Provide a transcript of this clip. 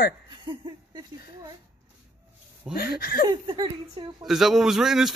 54. What? 32. Is that what was written as?